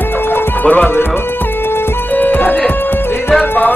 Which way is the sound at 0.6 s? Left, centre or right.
Left.